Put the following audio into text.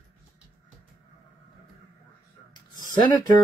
Senator.